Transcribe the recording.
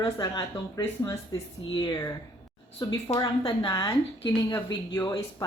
Ang atong Christmas this year. So before ang tanan, kini nga video is